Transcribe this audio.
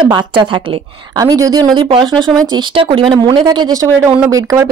বাচ্চা থাকলে। আমি যদিও নদীর পড়াশোনার সময় চেষ্টা করি, মানে মনে থাকলে চেষ্টা করি একটা অন্য বেড কভার।